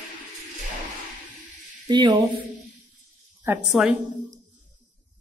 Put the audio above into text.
P of xy.